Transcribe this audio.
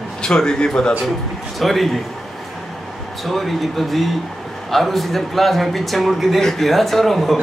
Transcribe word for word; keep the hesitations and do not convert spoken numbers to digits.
छोरी की बता दो। छोरी की छोरी की तो जी आरुषि जब क्लास में पीछे मुड़ के देखती है ना छोरों को।